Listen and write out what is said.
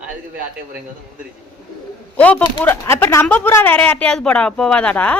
அதுக்கு போய் ஆட்டே போறேன், இங்க வந்து முந்திருச்சு. ஓ, இப்போ புறா, அப்போ நம்ம புறா வேற யார்ட்டையாவது போவாதாடா?